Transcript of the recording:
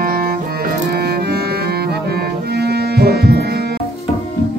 थोड़ा थोड़ा।